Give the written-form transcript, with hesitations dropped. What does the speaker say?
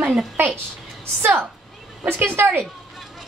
In the face. So, let's get started.